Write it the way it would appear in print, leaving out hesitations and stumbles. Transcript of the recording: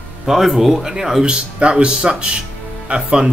But overall, you know, that was such a fun